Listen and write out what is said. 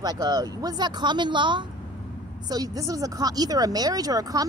Like a, what is that, common law? So this was either a marriage or a common